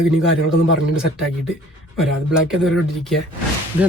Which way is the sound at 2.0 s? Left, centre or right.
Centre.